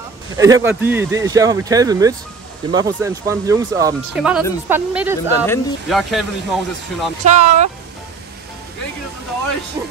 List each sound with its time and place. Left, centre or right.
0.4 s speech: centre
7.2 s speech: centre
9.8 s speech: centre